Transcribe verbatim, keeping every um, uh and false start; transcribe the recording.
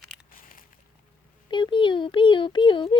Piu, piu, piu, piu.